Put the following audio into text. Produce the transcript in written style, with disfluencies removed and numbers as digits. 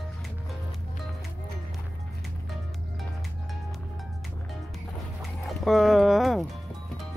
Wow.